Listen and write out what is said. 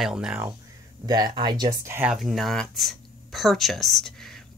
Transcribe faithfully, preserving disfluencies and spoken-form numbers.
Now that I just have not purchased.